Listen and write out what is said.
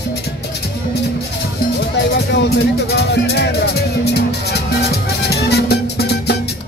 Está igual que Joselito que va a la tienda.